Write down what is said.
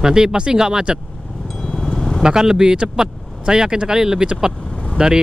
Nanti pasti nggak macet, bahkan lebih cepat. Saya yakin sekali lebih cepat dari